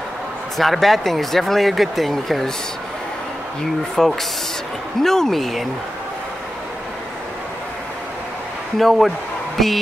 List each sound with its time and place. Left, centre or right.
0.6 s speech: centre
3.9 s speech: centre
8.7 s speech: centre